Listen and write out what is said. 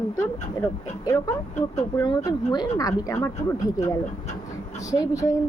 কিন্তু এরকম পুরো টোপরের মতন হয়ে নাভিটা আমার পুরো ঢেকে গেল। সেই বিষয়ে কিন্তু।